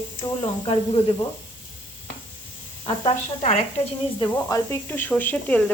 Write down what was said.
একটু লঙ্কার গুঁড়ো দেবো, আর তার সাথে আরেকটা জিনিস দেবো, অল্প একটু সর্ষে তেল দেবো।